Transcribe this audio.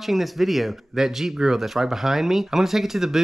Watching this video, that Jeep grill that's right behind me, I'm gonna take it to the booth.